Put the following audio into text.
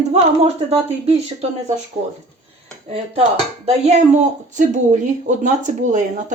Два, можете дати і більше, то не зашкодить. Так, даємо цибулі, одна цибулина.